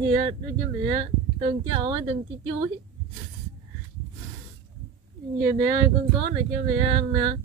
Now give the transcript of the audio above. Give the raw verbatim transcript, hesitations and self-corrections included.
Gì đưa cho mẹ từng trái ổi, từng trái chuối. Về mẹ ơi, con có này cho mẹ ăn nè.